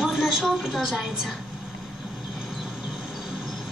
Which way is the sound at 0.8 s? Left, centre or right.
Centre.